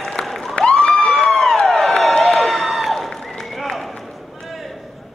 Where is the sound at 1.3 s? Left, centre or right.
Centre.